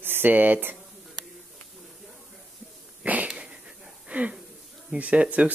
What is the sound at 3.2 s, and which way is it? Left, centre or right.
Wheeze, centre.